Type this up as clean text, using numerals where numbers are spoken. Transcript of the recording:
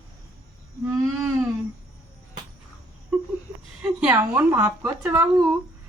এমন ভাব করছে বাবু।